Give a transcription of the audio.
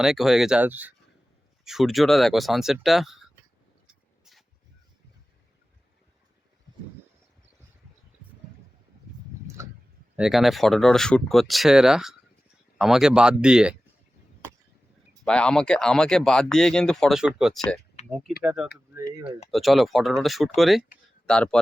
অনেক হয়ে গেছে। আর সূর্যটা দেখো, সানসেটটা। এখানে ফটো টটো শুট করছে এরা, আমাকে বাদ দিয়ে। ভাই আমাকে বাদ দিয়ে কিন্তু ফটো শুট করছে। তো চলো ফটো টটো শুট করি, তারপর।